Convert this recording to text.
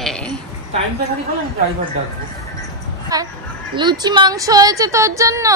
টাইমটা খালি বল, আমি ড্রাইভার ডাকবো। লুচি মাংস হয়েছে তোর জন্য।